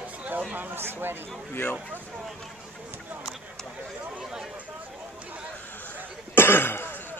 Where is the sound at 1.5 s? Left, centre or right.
Left.